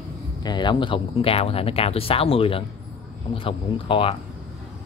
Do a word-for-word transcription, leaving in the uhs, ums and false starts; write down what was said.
Cái này đóng cái thùng cũng cao, có thể nó cao tới sáu mươi lận, đóng cái thùng cũng to.